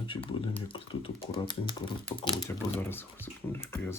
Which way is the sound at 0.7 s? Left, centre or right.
Centre.